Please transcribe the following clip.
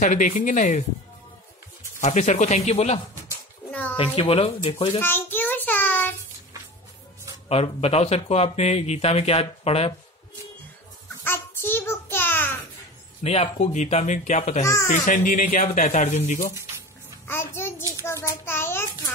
Sir देखेंगे ना ये। आपने सर को thank you बोला? Thank you बोलो, देखो इधर। Thank you sir. और बताओ सर को आपने गीता में क्या पढ़ा है? अच्छी बुक है। नहीं, आपको गीता में क्या पता है? कृष्ण जी ने क्या बताया था अर्जुन जी को? अर्जुन जी को बताया था।